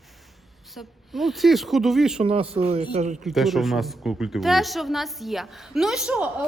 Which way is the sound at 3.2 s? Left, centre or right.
Centre.